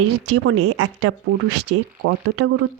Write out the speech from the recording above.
জীবনে একটা পুরুষ যে কতটা গুরুত্ব।